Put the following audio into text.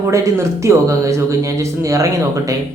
ഇവിടെ ആയിട്ട് നിർത്തി നോക്കാം ഗൈസ്. ഓക്കെ, ഞാൻ ജസ്റ്റ് ഒന്ന് ഇറങ്ങി നോക്കട്ടെ.